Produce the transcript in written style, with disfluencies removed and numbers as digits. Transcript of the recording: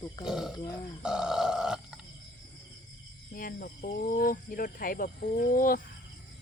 ตัวเก่าตัว แม่นบ่ปูมีรถไถบ่ปู